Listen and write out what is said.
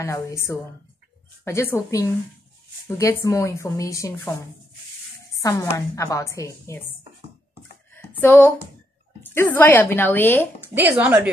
Away. So we're just hoping we get more information from someone about her. Yes. So this is why you have been away. This is one of the